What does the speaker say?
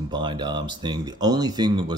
Combined arms thing. The only thing that was